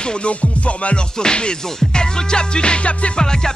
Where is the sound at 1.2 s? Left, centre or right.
Left.